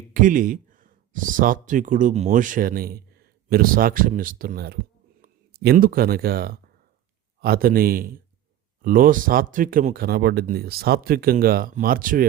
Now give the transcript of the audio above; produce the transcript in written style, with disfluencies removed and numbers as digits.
మిక్కిలి సాత్వికుడు మోషే అని మీరు సాక్ష్యం ఇస్తున్నారు. ఎందుకనగా అతనిలో సాత్వికము కనబడింది, సాత్వికంగా మార్చివేయ.